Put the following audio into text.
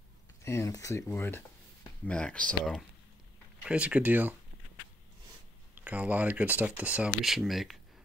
And Fleetwood Mac. So, crazy good deal. Got a lot of good stuff to sell. We should make